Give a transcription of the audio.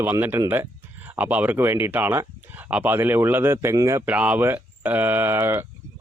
വന്നിട്ടുണ്ട്. അപ്പോൾ അവർക്ക് വേണ്ടിയിട്ടാണ്. അപ്പോൾ അതിലുള്ളത് തെങ്ങ്, പ്ലാവ്,